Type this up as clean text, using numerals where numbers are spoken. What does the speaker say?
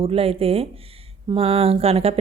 ఊర్లో అయితే మా కనక.